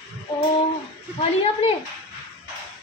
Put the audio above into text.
ओ, खा लिया आपने?